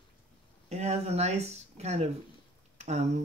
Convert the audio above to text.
It has a nice kind of